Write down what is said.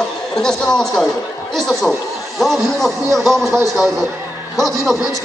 Maar de rest kan aanschuiven. Is dat zo? Gaan hier nog meer dames bij schuiven? Gaat hier nog winst?